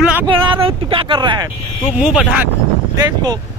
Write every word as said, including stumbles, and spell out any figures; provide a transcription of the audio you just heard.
Blog बना रहा हूँ, तू क्या कर रहा है? तू मुंह बढ़ा दे इसको।